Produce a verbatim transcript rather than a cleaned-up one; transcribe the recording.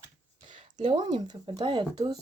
Для овнів випадає туз.